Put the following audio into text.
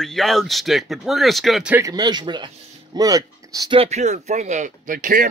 Yardstick, but we're just going to take a measurement. I'm going to step here in front of the camera.